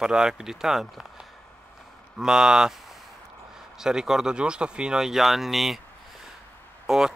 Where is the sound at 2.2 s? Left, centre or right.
Centre.